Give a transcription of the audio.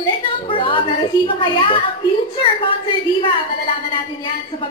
Little Pearl. Pero sino kaya ang future concert diva? Malalaman natin yan sa